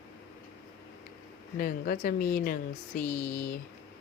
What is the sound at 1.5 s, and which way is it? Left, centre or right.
Speech, left.